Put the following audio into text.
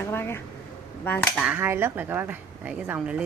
Các bác nhé. Van xả hai lớp này các bác này. Đấy, cái dòng này.